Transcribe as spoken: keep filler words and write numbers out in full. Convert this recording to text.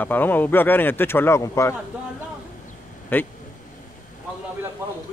La paloma volvió a caer en el techo al lado, compadre. Hey.